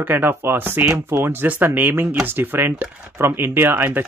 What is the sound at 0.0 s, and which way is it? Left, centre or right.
Speech, right.